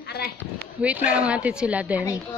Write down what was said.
Wait na lang natin sila din.